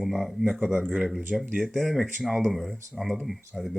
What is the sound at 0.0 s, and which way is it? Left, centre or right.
Speech, centre.